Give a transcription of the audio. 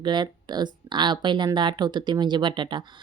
सगळ्यात पहिल्यांदा आठवतं ते म्हणजे बटाटा.